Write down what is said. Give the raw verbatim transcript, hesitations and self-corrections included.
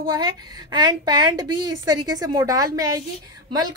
हुआ है and pant भी इस तरीके से मोडाल में आएगी। मल।